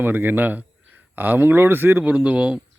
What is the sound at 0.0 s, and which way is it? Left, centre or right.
Speech, right.